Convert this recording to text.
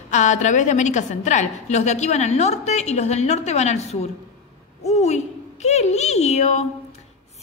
A través de América Central. Los de aquí van al norte y los del norte van al sur. ¡Uy, qué lío!